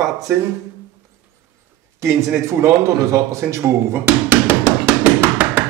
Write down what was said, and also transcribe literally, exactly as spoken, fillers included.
Sind, gehen sie nicht voneinander und dann hat man sie in Schwofen.